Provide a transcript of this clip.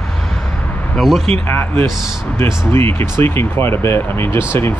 Now looking at this leak, it's leaking quite a bit. I mean, just sitting